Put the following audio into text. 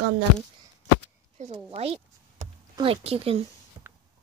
On them. There's a light. Like you can.